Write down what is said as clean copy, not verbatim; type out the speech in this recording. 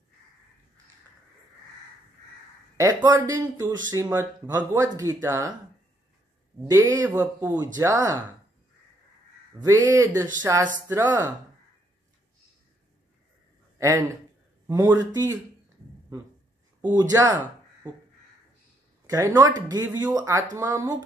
According to Srimad Bhagavad Gita, Deva Puja, Ved Shastra and Murti Puja cannot give you Atma Mukti.